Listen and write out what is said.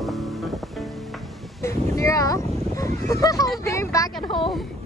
Nira, how's being back at home?